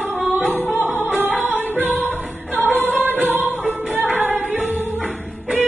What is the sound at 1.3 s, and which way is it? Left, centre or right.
Music, right.